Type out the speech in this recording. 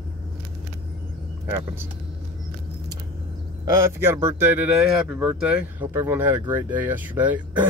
Happens. If you got a birthday today, happy birthday. Hope everyone had a great day yesterday.